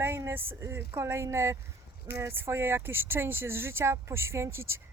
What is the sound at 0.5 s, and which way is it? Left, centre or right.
Speech, right.